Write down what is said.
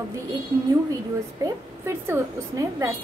एक new videos पे फिर से उसने वैसे।